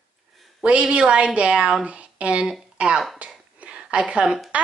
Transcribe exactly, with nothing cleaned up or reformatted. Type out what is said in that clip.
Wavy line down and out. I come